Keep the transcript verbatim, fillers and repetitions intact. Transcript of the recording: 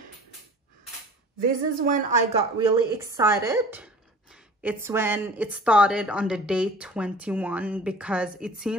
This is when I got really excited. It's when it started on the day twenty-one, because it seems